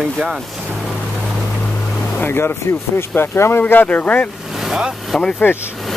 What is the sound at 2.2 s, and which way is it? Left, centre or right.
Speech, left.